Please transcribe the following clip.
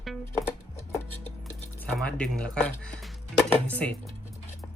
สามารถดึงแล้วก็ ทิ้งเศษ